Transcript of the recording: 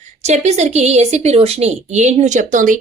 చెప్పేసరికి ఏసీపీ రోషిని ఏంటి నువ్వు చెప్తోంది?